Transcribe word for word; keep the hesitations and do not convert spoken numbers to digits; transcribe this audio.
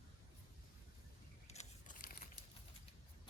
(no speech)